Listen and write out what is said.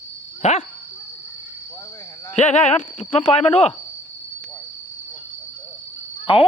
ฮะ พี่ มาปล่อยมันดู เอา